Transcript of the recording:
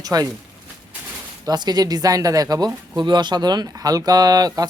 6 দিন। তো আজকে যে ডিজাইনটা দেখাবো খুবই অসাধারণ, হালকা কাজ।